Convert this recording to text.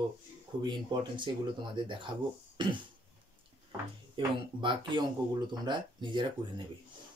খুবই ইম্পর্টেন্ট, সেগুলো তোমাদের দেখাবো এবং বাকি অঙ্কগুলো তোমরা নিজেরা করে নেবে।